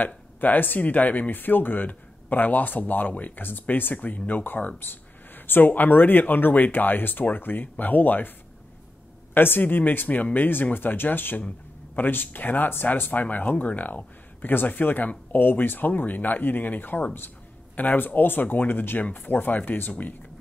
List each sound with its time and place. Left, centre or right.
0.0 s speech: left
9.3 s speech: left
11.4 s a sound: left
12.1 s speech: left